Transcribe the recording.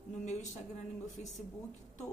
No meu Instagram e no meu Facebook.